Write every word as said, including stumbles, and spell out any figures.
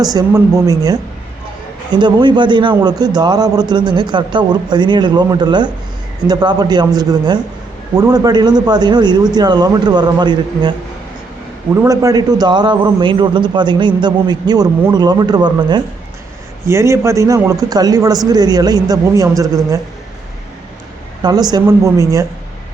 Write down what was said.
செம்மண் பூமிங்க. இந்த பூமி பார்த்தீங்கன்னா உங்களுக்கு தாராபுரத்துலேருந்துங்க கரெக்டாக ஒரு பதினேழு கிலோமீட்டரில் இந்த ப்ராப்பர்ட்டி அமைஞ்சிருக்குதுங்க. உடுமலைப்பேட்டையிலேருந்து பார்த்தீங்கன்னா ஒரு இருபத்தி நாலு கிலோமீட்டர் வர்ற மாதிரி இருக்குங்க. உடுமலைப்பேட்டை டு தாராபுரம் மெயின் ரோட்லேருந்து பார்த்தீங்கன்னா இந்த பூமிக்குங்க ஒரு மூணு கிலோமீட்டர் வரணுங்க. ஏரியா பார்த்தீங்கன்னா உங்களுக்கு கள்ளி வலசுங்கிற ஏரியாவில் இந்த பூமி அமைஞ்சிருக்குதுங்க. நல்ல செம்மண் பூமிங்க.